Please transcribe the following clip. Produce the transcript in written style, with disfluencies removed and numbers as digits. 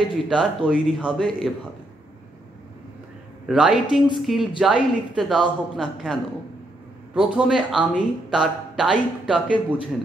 যেটা তৈরি হবে এভাবে। রাইটিং স্কিল যাই লিখতে দেওয়া হোক না কেন, প্রথমে আমি তার টাইপটাকে বুঝে নেব।